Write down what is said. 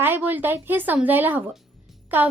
काय बोलतायत हे समजायला हवं.